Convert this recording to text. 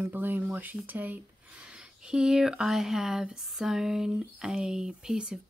Bloom washi tape. Here I have sewn a piece of